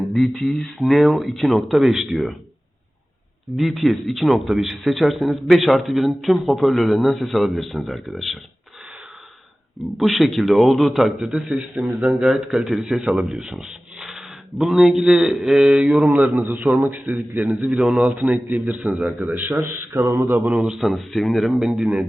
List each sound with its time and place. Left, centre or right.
0.1 s a man's voice: centre
3.6 s a man's voice: centre
10.0 s a man's voice: centre
11.2 s speech: centre
12.6 s a man's voice: centre
16.0 s a man's voice: right
19.6 s mantra: right
20.4 s a man's voice: right
20.7 s a man's voice: centre
21.6 s speech: centre